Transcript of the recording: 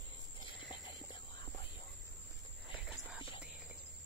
Deixa ele pegar, ele pega o rabo aí, ó. Pegando o rabo dele.